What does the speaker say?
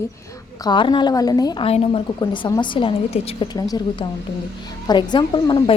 కారణాల వల్లనే ఆయన మనకు కొన్ని సమస్యలు అనేవి తెచ్చిపెట్టడం జరుగుతూ ఉంటుంది. ఫర్ ఎగ్జాంపుల్, మనం.